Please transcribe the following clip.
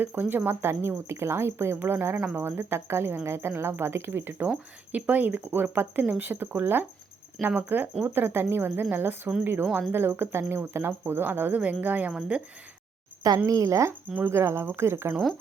கொஞ்சமாக தண்ணி ஊற்றிக்கலாம். இப்போ இவ்வளோ நேரம் நம்ம வந்து தக்காளி வெங்காயத்தை நல்லா வதக்கி விட்டுட்டோம். இப்போ இதுக்கு ஒரு 10 நிமிஷத்துக்குள்ளே நமக்கு ஊற்றுற தண்ணி வந்து நல்லா சுண்டிடும். அந்தளவுக்கு தண்ணி ஊற்றினா போதும். அதாவது வெங்காயம் வந்து தண்ணியில் மூழ்கிற அளவுக்கு இருக்கணும்.